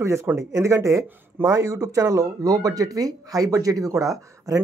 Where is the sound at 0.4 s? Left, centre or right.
Right.